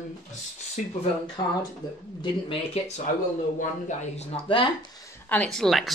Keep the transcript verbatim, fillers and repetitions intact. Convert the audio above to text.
supervillain card that didn't make it, so I will know one guy who's not there, and it's Lex.